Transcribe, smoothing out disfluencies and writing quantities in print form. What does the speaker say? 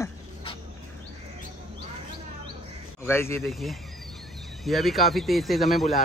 Guys ये देखिए, ये अभी काफ़ी तेज़ तेज़ हमें बुला।